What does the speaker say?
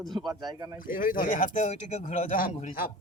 বা জায়গা নাই। এইভাবেই ধরো। হাতে ওইটাকে ঘোরা যখন ঘুরি।